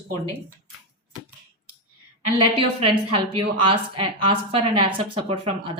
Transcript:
చూసుకోండి. And let your friends help you. Ask for and accept support from others.